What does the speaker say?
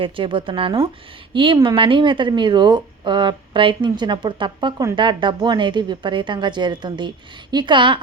Share చేయబోతున్నాను. ఈ money method మీరు ప్రయత్నించినప్పుడు తప్పకుండా డబ్బు అనేది విపరీతంగా చేరుతుంది. ఇక.